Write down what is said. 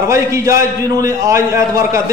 कार्रवाई की जाए, जिन्होंने आज एतवार का।